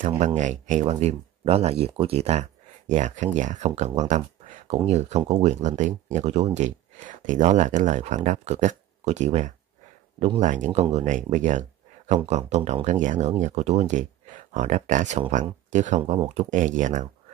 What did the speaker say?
Thăm ban ngày hay ban đêm, đó là việc của chị ta và khán giả không cần quan tâm, cũng như không có quyền lên tiếng nha cô chú anh chị. Thì đó là cái lời phản đáp cực gắt của chị Ve. Đúng là những con người này bây giờ không còn tôn trọng khán giả nữa nha cô chú anh chị. Họ đáp trả sòng phẳng chứ không có một chút e dè nào.